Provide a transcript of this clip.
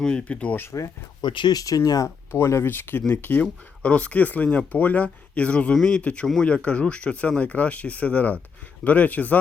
Підошви, очищення поля від шкідників, розкислення поля, і зрозумієте, чому я кажу, що це найкращий сидерат. До речі,